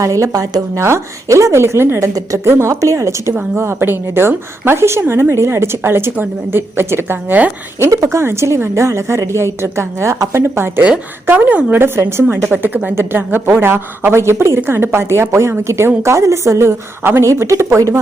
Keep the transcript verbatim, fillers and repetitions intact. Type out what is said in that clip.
காலையில பார்த்தோம்னா எல்லா வேலைகளும் நடந்துட்டு இருக்கு. மாப்பிள்ளையை அழைச்சிட்டு வாங்க அப்படின்னதும் மகேஷ மனமேடையில அடிச்சு அழைச்சி கொண்டு வந்து வச்சிருக்காங்க. இந்த பக்கம் அஞ்சலி வந்து அழகா ரெடி ஆயிட்டு இருக்காங்க. அப்பன்னு பார்த்து கவினு அவங்களோட ஃப்ரெண்ட்ஸும் மண்டபத்துக்கு வந்துடுறாங்க. போடா, அவ எப்படி இருக்கான்னு பாத்தியா? போய் அவன்கிட்ட உன் காதுல சொல்லு, அவனே விட்டுட்டு போயிடுவா.